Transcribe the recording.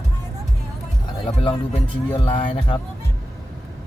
เดี๋ยวเราไปลองดูเป็นทีวีออนไลน์นะครับ